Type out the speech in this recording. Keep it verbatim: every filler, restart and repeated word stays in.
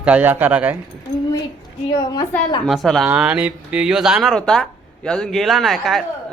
काय या करा काय? मीठ यो, मसाला. मसाला. आणि यो जाणार होता, यो अजून गेला नाही काय.